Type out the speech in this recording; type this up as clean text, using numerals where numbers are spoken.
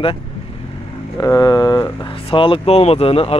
Sağlıklı olmadığını,